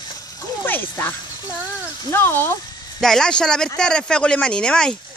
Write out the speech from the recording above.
Con questa? No. No? Dai, lasciala per terra e fai con le manine, vai.